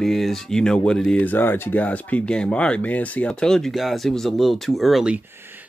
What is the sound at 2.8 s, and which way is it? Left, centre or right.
Speech, left.